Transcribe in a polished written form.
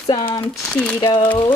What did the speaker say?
Some Cheetos.